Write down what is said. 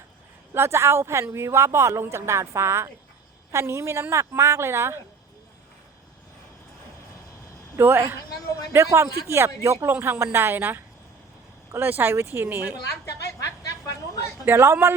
เราจะเอาแผ่นวีว่าบอร์ดลงจากดาดฟ้า แผ่นนี้มีน้ำหนักมากเลยนะ ด้วยความขี้เกียจยกลงทางบันไดนะ ก็เลยใช้วิธีนี้ เดี๋ยวเรามา